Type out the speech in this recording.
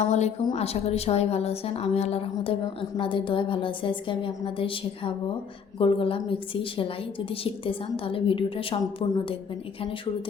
আসসালামু আলাইকুম, আশা করি সবাই ভালো আছেন। আমি আল্লাহর রহমতে এবং আপনাদের দোয়ায় ভালো আছি। আজকে আমি আপনাদের শেখাবো গোলগলা মিক্সি সেলাই। যদি শিখতে চান তাহলে ভিডিওটা সম্পূর্ণ দেখবেন। এখানে শুরুতে